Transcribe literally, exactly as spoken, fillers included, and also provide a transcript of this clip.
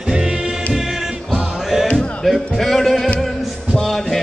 The curtains parted.